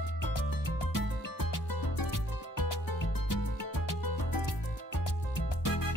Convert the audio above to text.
(no speech)